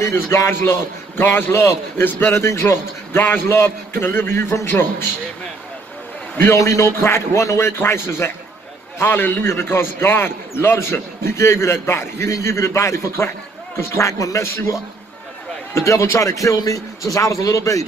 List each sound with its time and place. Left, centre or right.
0.0 s a man's voice: left
2.0 s a man's voice: left
2.3 s a man's voice: left
6.5 s a man's voice: left
7.0 s a man's voice: left
8.9 s a man's voice: left
15.7 s a man's voice: left